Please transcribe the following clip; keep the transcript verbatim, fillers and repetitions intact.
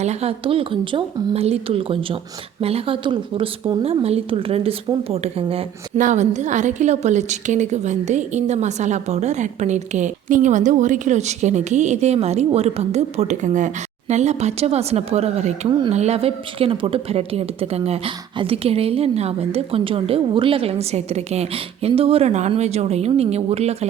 மிளகாத்தூள் கொஞ்சம், மல்லித்தூள் கொஞ்சம். மிளகாத்தூள் ஒரு ஸ்பூன்னா மல்லித்தூள் ரெண்டு ஸ்பூன் போட்டுக்கோங்க. நான் வந்து அரை கிலோ போல் சிக்கனுக்கு வந்து இந்த மசாலா பவுடர் ஆட் பண்ணியிருக்கேன். நீங்கள் வந்து ஒரு கிலோ சிக்கனுக்கு இதே மாதிரி ஒரு பங்கு போட்டுக்கோங்க. நல்லா பச்சை வாசனை போகிற வரைக்கும் நல்லாவே சிக்கனை போட்டு பிரட்டி எடுத்துக்கோங்க. அதுக்கிடையில் நான் வந்து கொஞ்சோண்டு உருளைக்கிழங்கு சேர்த்துருக்கேன். எந்த ஒரு நான்வெஜ்ஜோடையும் நீங்கள் உருளைக்கிழங்கு.